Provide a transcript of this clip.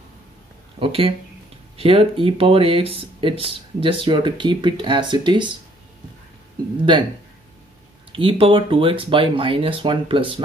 Okay, here e power ax, it's just you have to keep it as it is. Then e power 2x by minus 1 plus